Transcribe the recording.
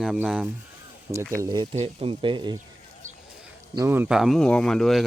อาบน้ำ เดี๋ยวจะเละเทะตุ้มเป๊ะอีก นู่นพาหมูออกมาด้วย